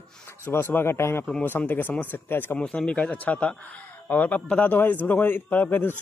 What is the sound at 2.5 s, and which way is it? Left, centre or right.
A man's voice, centre.